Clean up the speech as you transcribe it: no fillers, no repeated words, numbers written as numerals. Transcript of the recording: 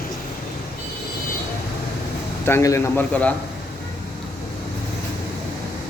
টাঙ্গাইলের নাম্বার করা।